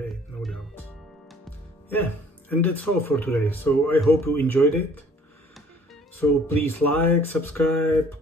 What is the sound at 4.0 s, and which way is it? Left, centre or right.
Music, centre.